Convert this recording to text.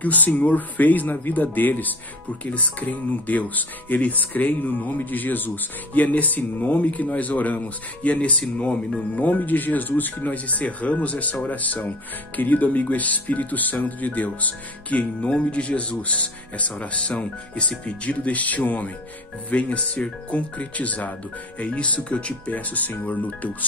Que o Senhor fez na vida deles, porque eles creem no Deus, eles creem no nome de Jesus, e é nesse nome que nós oramos, e é nesse nome, no nome de Jesus, que nós encerramos essa oração. Querido amigo Espírito Santo de Deus, que em nome de Jesus, essa oração, esse pedido deste homem, venha ser concretizado. É isso que eu te peço, Senhor, no teu